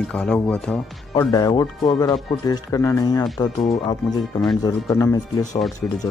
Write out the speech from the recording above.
निकाला हुआ था। और डायोड को अगर आपको टेस्ट करना नहीं आता तो आप मुझे कमेंट ज़रूर करना, मैं इसके लिए शॉर्ट्स वीडियो।